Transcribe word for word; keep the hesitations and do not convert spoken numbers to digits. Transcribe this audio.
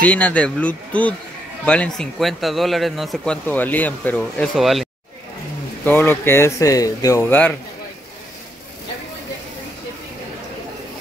De Bluetooth valen cincuenta dólares, no sé cuánto valían, pero eso vale. Todo lo que es eh, de hogar.